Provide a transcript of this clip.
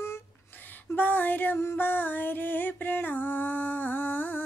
बारंबार प्रणाम।